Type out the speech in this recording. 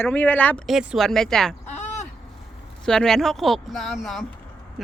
เรามีเวลาเฮ็ดสวนไหมจ้ะ สวนแหวน66 น้ำน้ำ.